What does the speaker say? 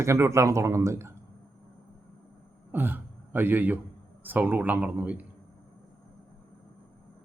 Second തൊട്ടാണ് തുടങ്ങുന്നത്. അയ്യോ അയ്യോ, സൗണ്ട് കൂട്ടാൻ മറന്നുപോയി.